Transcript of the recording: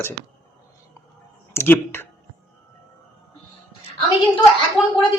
আছে, গিফট। আমি কিন্তু এখন করে।